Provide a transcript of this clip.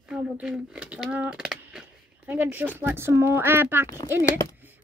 I will do that. I think I just let some more air back in it.